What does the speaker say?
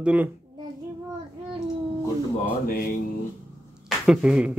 Good morning.